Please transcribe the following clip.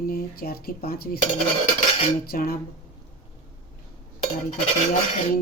4થી 5 વિસલમાં તમે ચણા આ રીતે તૈયાર કરીને.